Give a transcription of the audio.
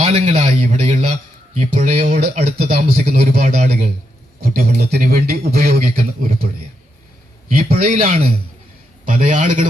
കാലങ്ങളായി ഇവിടെയുള്ള ഈ പുഴയോട് അടുത്ത് താമസിക്കുന്ന ഒരുപാട് ആളുകൾ കുടിവെള്ളത്തിന് വേണ്ടി ഉപയോഗിക്കുന്ന ഒരു പുഴയാണ്. ഈ പുഴയിലാണ് പല ആളുകളും.